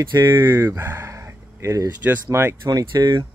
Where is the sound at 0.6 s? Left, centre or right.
Right.